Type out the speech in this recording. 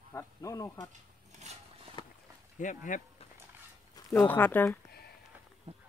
Cut. No, no cut. Have, have. No cut นะ.